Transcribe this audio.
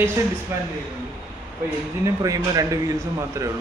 ഏകദേശം ഡിസ്മാൻഡിൽ ചെയ്തിട്ടുണ്ട്. അപ്പോൾ എഞ്ചിനും ഫ്രെയിമും രണ്ട് വീൽസും മാത്രമേ ഉള്ളൂ.